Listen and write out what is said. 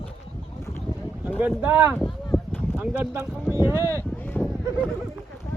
Ang ganda! Ang gandang umihi!